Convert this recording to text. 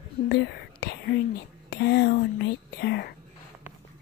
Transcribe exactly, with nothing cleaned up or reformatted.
They're tearing it down right there.